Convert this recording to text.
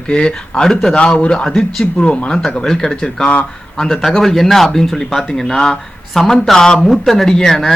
அடுத்ததா ஒரு அதிர்ச்சி பூர்வமான தகவல் கிடைச்சிருக்கான். அந்த தகவல் என்ன அப்படின்னு சொல்லி பார்த்தீங்கன்னா, சமந்தா மூத்த நடிகையான